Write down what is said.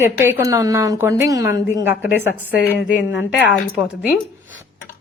Step వేయకుండా ఉన్నాం అనుకోండి, మనది ఇంక అక్కడే సక్సెస్ అనేది ఏంటంటే ఆగిపోతుంది.